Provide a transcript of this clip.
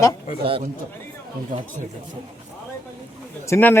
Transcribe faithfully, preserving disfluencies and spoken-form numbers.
చిన్న.